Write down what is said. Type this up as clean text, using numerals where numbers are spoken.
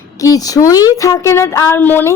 কিছুই থাকে না আর মনে।